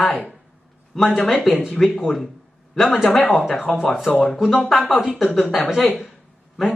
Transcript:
มันจะไม่เปลี่ยนชีวิตคุณ แล้วมันจะไม่ออกจาก comfort zone คุณต้องตั้งเป้าที่ตึงๆ แต่ไม่ใช่ แม่ง